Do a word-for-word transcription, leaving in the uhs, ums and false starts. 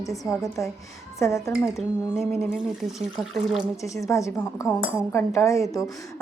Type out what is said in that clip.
स्वागत आहे. चला तर मैत्रिणी, नेहमी नेहमी मेथीची फक्त हिरव्या मिरचीचीच भाजी खाऊन खाऊन कंटाळा येतो.